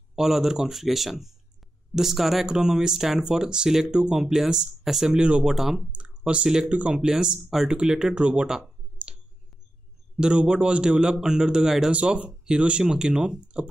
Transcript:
all other configuration. The SCARA acronym stands for Selective Compliance Assembly Robot Arm or Selective Compliance Articulated Robot Arm. The robot was developed under the guidance of Hiroshi Makino, a